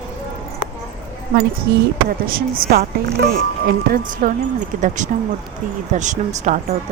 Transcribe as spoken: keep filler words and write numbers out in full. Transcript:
మనకి ప్రదర్శన స్టార్ట్ అయ్యే ఎంట్రన్స్లోనే మనకి దక్షిణామూర్తి దర్శనం స్టార్ట్ అవుతుంది.